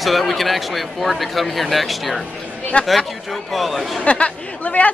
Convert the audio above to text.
So that we can actually afford to come here next year. Thank you, Joe Polish. Let me ask.